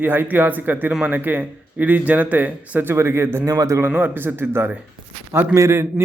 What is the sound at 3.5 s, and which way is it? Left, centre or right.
Speech, right.